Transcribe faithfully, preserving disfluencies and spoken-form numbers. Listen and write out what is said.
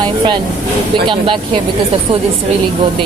My friend, we come back here because the food is really good.